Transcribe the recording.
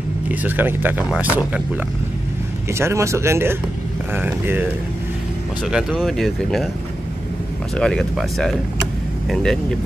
Okay, so sekarang kita akan masukkan pula. Okay, cara masukkan dia, dia masukkan tu, dia kena masukkan balik kat tempat asal. And then dia